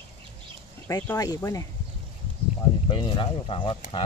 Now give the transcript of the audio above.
ไปต่ออีกบ่เนี่ย ไปนี่นะ อยู่ข้างวัดหา